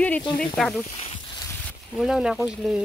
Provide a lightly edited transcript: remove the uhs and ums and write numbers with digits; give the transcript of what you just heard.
Elle est tombée, pardon. Voilà, on arrange le